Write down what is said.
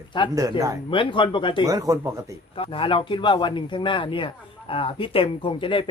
ผมเดินได้ เหมือนคนปกติ เหมือนคนปกติ นะเราคิดว่าวันหนึ่งข้างหน้าเนี่ยพี่เต็มคงจะได้